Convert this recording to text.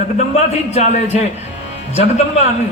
જગદંબાથી જ ચાલે છે. જગદંબા.